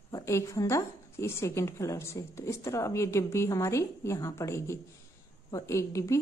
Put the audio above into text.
और एक फंदा इस सेकंड कलर से। तो इस तरह अब ये डिब्बी हमारी यहाँ पड़ेगी और एक डिब्बी।